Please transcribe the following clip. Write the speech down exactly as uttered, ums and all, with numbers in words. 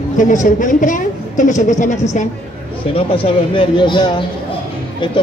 ¿Cómo se encuentra? ¿Cómo se encuentra, Majestad? Se me han pasado los nervios ya. Esto.